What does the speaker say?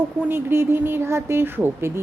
শকুনি গৃধিনীর হাতে সঁপে।